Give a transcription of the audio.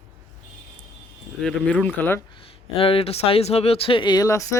এটা maroon colour. আর এটা size হবে হচ্ছে এল আছে।